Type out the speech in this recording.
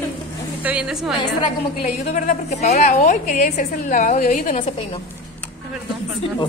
Estoy bien desmayada. Maestra, como que le ayudo, ¿verdad? Porque Paola hoy quería hacerse el lavado de oído y no se peinó. Perdón, perdón.